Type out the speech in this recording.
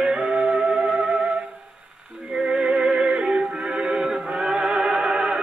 Sleep in